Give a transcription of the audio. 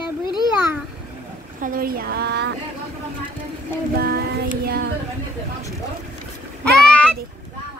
Bariya.